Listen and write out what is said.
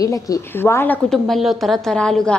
వీళ్ళకి వాళ్ళ కుటుంబంలో తరతరాలుగా.